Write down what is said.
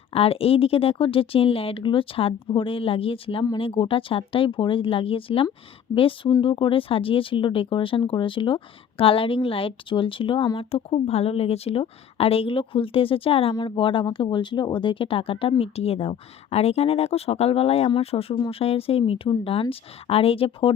আর এই দিকে দেখো যে চেন লাইটগুলো ছাদ ভরে লাগিয়েছিলাম, মানে গোটা ছাদটাই ভরে লাগিয়েছিলাম, বেশ সুন্দর করে সাজিয়েছিল, ডেকোরেশন করেছিল, কালারিং লাইট জ্বলছিল, আমার তো খুব ভালো লেগেছিল। আর এগুলো খুলতে এসেছে, আর আমার বর আমাকে বলছিল ওদেরকে টাকাটা মিটিয়ে দাও। আর এখানে দেখো সকালবেলায় আমার শ্বশুরমশাইয়ের সেই মিঠুন ডান্স, আর এই যে ফোর।